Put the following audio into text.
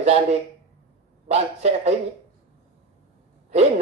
Gian đi, bạn sẽ thấy thế.